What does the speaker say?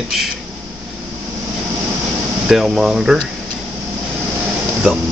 Inch Dell monitor. The